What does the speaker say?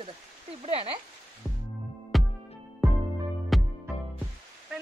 ഇത് ഇവിടെയാണേ.